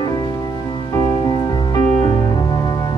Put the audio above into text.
(no speech)